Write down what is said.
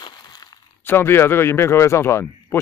上帝啊，这个影片可不可以上传？不。